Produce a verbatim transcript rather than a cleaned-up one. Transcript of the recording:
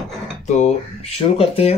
तो शुरू करते हैं।